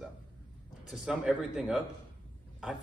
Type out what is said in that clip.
To sum everything up, I